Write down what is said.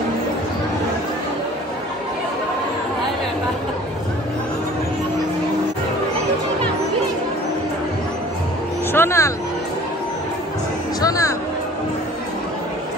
Sonal, Sonal.